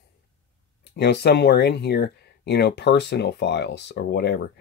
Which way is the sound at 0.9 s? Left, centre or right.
Left.